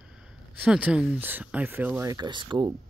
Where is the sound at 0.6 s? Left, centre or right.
Centre.